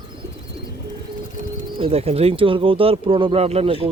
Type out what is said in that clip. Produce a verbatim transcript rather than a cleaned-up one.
এই দেখেন রিং চোখের কবুতর, পুরোনো ব্লাড লাইনের।